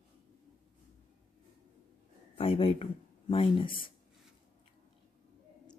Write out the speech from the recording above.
Pi by 2 minus.